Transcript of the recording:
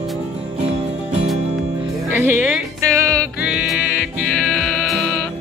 We're here to greet you.